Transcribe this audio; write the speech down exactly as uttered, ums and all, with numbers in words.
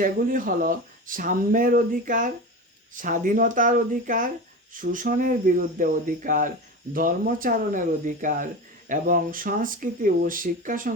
সেগুলি হল সাম্যের অধিকার, স্বাধীনতার অধিকার, শোষণের বিরুদ্ধে অধিকার, ধর্মচারণের অধিকার এবং সংস্কৃতি ও শিক্ষা।